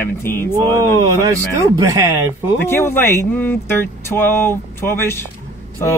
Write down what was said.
17. Whoa, so that's still bad, fool. The kid was like 12-ish. So.